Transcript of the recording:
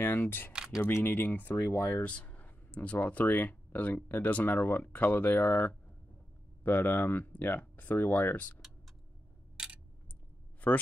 And you'll be needing 3 wires as well. 3, it doesn't matter what color they are, but yeah, 3 wires. First,